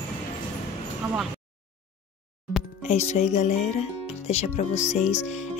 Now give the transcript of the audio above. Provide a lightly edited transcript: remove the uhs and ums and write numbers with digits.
Vamos lá. É isso aí, galera. Quero deixar pra vocês.